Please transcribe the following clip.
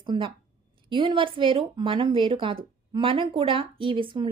Universe వేరు, మనం వేరు కాదు. మనం కూడా ఈ విశ్వంలో.